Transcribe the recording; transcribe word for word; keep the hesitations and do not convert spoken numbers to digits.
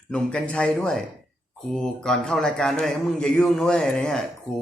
หนุ่มกรรชัยด้วย ขู่ก่อนเข้ารายการด้วยมึงอย่ายุ่งด้วยอะไรเงี้ยขู่